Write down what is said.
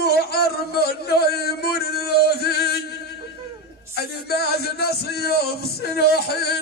عرم النايم الذي الماذ نصيب صنوحي.